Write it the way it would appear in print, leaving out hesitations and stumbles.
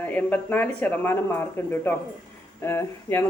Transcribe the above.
84% മാർക്കുണ്ട് കേട്ടോ. ഞാൻ.